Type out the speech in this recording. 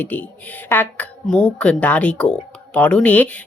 এক মুখ দাড়ি গোঁফ, পরনে।